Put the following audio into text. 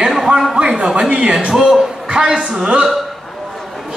联欢会的文艺演出开始。